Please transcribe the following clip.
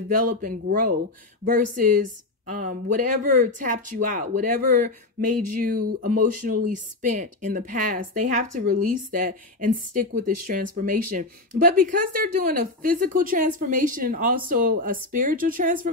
Develop and grow versus whatever tapped you out, whatever made you emotionally spent in the past. They have to release that and stick with this transformation. But because they're doing a physical transformation and also a spiritual transformation,